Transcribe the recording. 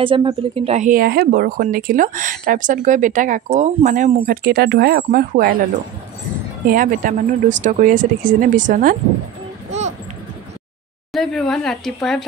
যাম ভাবিলোঁ, কিন্তু আহি আহে বৰষুণ দেখিলোঁ। তাৰপিছত গৈ বেটাক আকৌ মানে মুখ হাতকেইটা ধুৱাই অকণমান শুৱাই ল'লোঁ। এয়া বেটা মানুহ দুষ্ট কৰি আছে, দেখিছেনে বিচনাত? হেল্ল' এভৰিৱান, ৰাতিপুৱাই।